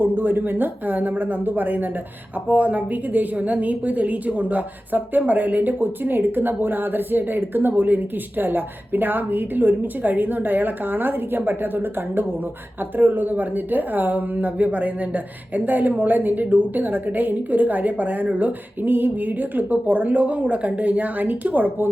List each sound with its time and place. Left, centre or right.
0.0 s speech: right